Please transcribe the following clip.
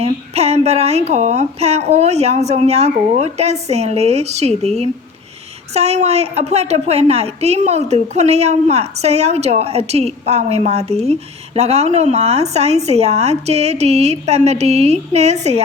ဖန်ပရိုင်းခေါ် ဖန်အိုးရောင်စုံများကို တပ်ဆင်လေ့ရှိသည်။ ဆိုင်းဝိုင်းအဖွဲ့တစ်ဖွဲ့၌ တီးမှုတ်သူ ခုနစ်ယောက်မှ 10 ယောက်ကျော်အထိ ပါဝင်ပါသည်။ ၎င်းတို့မှာ ဆိုင်းဆရာ၊ ကြေးတီး၊ ပမတီး၊ နှဲဆရာ။